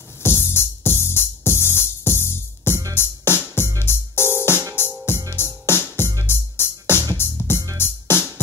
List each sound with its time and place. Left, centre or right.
0.2 s music: left